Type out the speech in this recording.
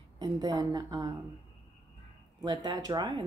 And then let that dry.